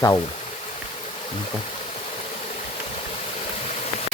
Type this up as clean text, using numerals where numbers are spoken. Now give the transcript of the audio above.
เช้า